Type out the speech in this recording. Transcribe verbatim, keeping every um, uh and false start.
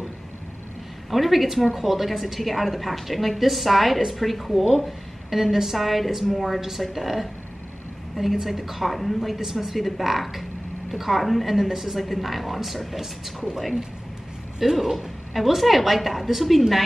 I wonder if it gets more cold, like as I take it out of the packaging. Like this side is pretty cool, and then this side is more just like the, I think it's like the cotton. Like this must be the back, the cotton, and then this is like the nylon surface. It's cooling. Ooh, I will say I like that. This will be nice.